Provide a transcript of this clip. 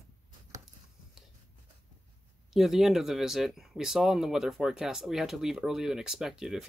Near the end of the visit, we saw in the weather forecast that we had to leave earlier than expected if